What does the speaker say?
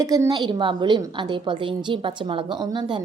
എടുക്കുന്ന ഇരുമ്പാമ്പുളിയും അതേപോലത്തെ ഇഞ്ചിയും പച്ചമുളകും ഒന്നും തന്നെ.